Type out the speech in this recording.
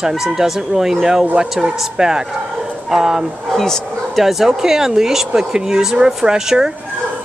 And doesn't really know what to expect. He does okay on leash, but could use a refresher.